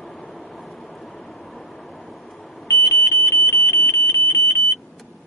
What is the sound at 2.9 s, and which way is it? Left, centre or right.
Alarm, left.